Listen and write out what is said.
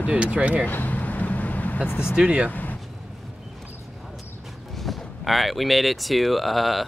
Dude, it's right here. That's the studio. All right, we made it to